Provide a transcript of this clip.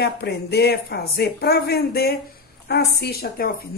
Aprender a fazer para vender, assiste até o final.